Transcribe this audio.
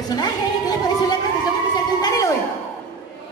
Personaje, ¿qué les pareció la presentación especial del Eloy?